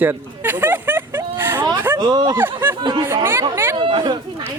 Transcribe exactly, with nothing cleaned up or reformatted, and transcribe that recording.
จ็ด เออ นิดนิด ที่ไหน